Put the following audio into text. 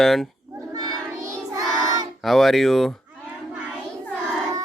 How are you?